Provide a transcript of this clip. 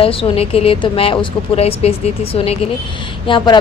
सोने के लिए, तो मैं उसको पूरा स्पेस दी थी सोने के लिए। यहाँ पर।